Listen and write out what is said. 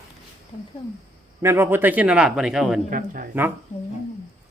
ทั้งเทิง แม่นพระพุทธชินราชบ่นี่เขาเอิ้น ครับใช่ เนาะ หมุนยัง